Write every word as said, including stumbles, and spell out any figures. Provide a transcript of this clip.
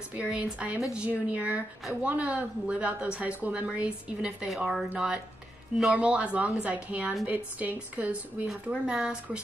Experience. I am a junior. I want to live out those high school memories, even if they are not normal, as long as I can. It stinks because we have to wear masks. We're